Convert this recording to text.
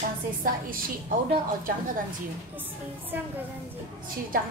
Francesca, is she older or younger than you? Is she younger than you? She's younger.